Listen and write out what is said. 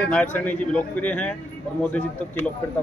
नायब सैनी जी भी लोकप्रिय हैं और मोदी जी की लोकप्रियता।